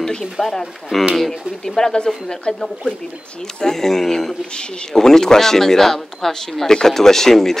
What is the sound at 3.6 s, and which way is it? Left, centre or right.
Speech, centre.